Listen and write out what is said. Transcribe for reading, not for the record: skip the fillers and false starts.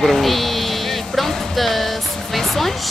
E pronto, de subvenções.